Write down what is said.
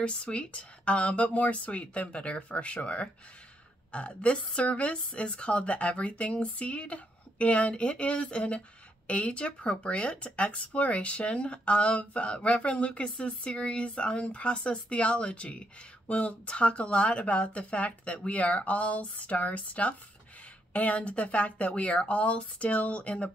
Sweet, but more sweet than bitter for sure. This service is called the Everything Seed, and it is an age-appropriate exploration of Reverend Lucas's series on process theology. We'll talk a lot about the fact that we are all star stuff and the fact that we are all still in the